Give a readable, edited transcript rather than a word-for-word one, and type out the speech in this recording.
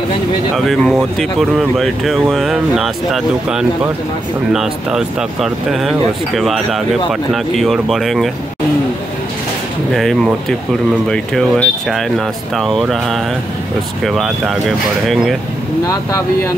अभी मोतीपुर में बैठे हुए हैं नाश्ता दुकान पर, हम नाश्ता वास्ता करते हैं, उसके बाद आगे पटना की ओर बढ़ेंगे। यही मोतीपुर में बैठे हुए हैं, चाय नाश्ता हो रहा है, उसके बाद आगे बढ़ेंगे।